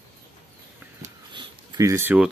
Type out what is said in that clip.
Fiz esse outro.